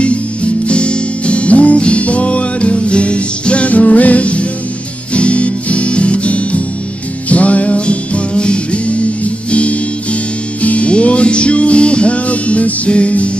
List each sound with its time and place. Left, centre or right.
0.0 s music: left